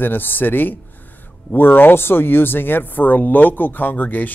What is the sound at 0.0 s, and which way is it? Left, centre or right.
Speech, left.